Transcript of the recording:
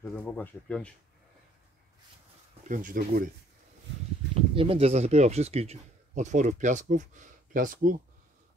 Żeby mogła się piąć do góry. Nie będę zasypywał wszystkich otworów piasku.